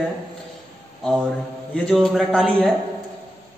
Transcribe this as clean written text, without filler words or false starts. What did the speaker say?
और ये जो मेरा टाली है।